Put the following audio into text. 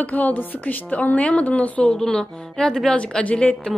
Kaldı, sıkıştı. Anlayamadım nasıl olduğunu. Herhalde birazcık acele ettim.